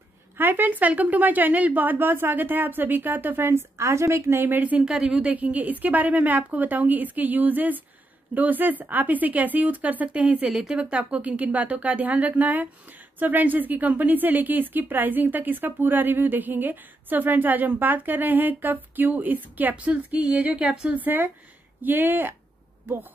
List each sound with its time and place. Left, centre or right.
0.4 s a woman's voice: right
3.7 s a woman's voice: right
4.8 s a woman's voice: centre
5.2 s a woman's voice: right
10.4 s a woman's voice: centre; by 19.7 s right
19.7 s a woman's voice: right